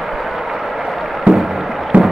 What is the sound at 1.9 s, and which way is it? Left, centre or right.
Music, right.